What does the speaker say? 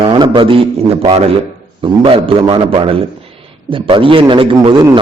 பதி இந்த பாடல் ரொம்ப அற்புதமான பாடல். இந்த பதியை நினைக்கும் போது